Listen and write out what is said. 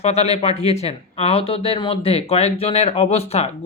হাসপাতালে পাঠিয়েছেন। আহতদের মধ্যে কয়েকজনের অবস্থা।